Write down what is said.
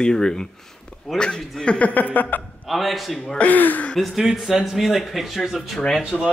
Room. What did you do, dude? I'm actually worried. This dude sends me like pictures of tarantulas.